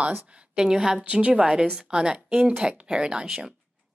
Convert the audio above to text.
Then you have gingivitis on an intact periodontium.